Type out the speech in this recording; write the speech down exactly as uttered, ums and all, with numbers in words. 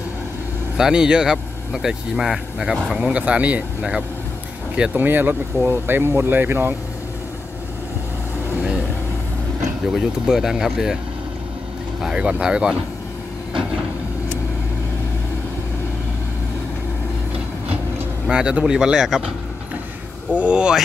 ซานี่เยอะครับตั้งแต่ขี่มานะครับฝั่งโน้นก็ซานี่นะครับ เขตตรงนี้รถไมคโครเต็มหมดเลยพี่น้อง นี่ อยู่กับยูทูบเบอร์ดังครับเดี๋ยว ถ่ายไว้ก่อนถ่ายไว้ก่อน มาจันทบุรีวันแรกครับ โอ้ย